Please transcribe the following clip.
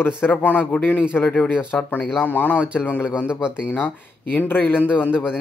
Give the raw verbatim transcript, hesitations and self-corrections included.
ஒரு சிறப்பான good evening சொல்லிட்டு வீடியோ ஸ்டார்ட் பண்ணிக்கலாம். மாணவ செல்வங்களுக்கு வந்து பார்த்தீங்கன்னா இன்றையிலேருந்து வந்து பார்த்தீங்கன்னா.